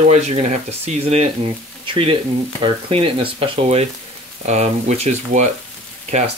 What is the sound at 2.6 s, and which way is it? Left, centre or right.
Speech, right.